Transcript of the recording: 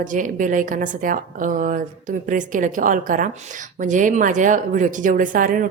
जे bell icon असतं त्या तुम्ही प्रेस केलं की ऑल करा, म्हणजे माझ्या व्हिडिओचे जेवढे सारे.